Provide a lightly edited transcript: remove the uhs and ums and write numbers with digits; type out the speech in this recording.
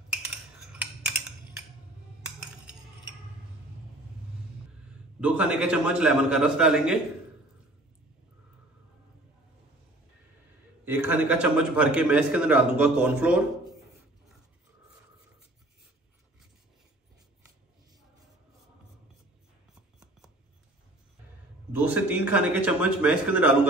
2 खाने के चम्मच लेमन का रस डालेंगे। 1 खाने का चम्मच भर के मैं इसके अंदर डाल दूंगा कॉर्नफ्लोर। 2 से 3 खाने के चम्मच मैं इसके अंदर डालूंगा।